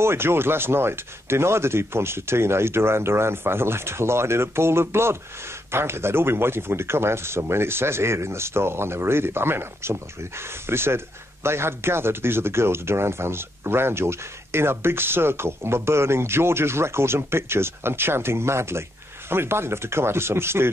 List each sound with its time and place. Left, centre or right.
0.0 s speech: right